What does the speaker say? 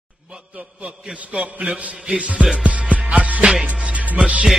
Motherfucking skull flips, he slips, I swings, machete.